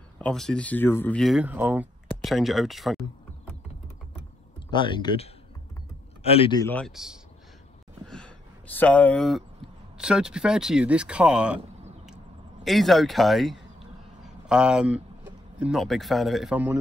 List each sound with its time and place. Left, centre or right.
0.2 s speech: centre
4.7 s speech: left
6.6 s speech: centre
8.7 s speech: centre
12.6 s a sound: centre
15.6 s speech: centre